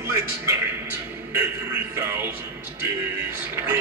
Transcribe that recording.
Lit night, every 1,000 days.